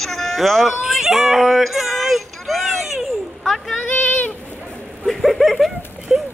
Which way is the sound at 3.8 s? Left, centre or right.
Left.